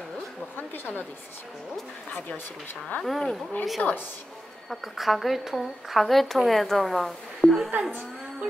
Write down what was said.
뭐 컨디셔너도 있으시고 body wash 로션 그리고 로션. Hand wash. 아까 가글통에도 막 꿀단지.